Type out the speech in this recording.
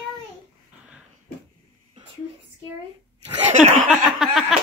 Tooth scary?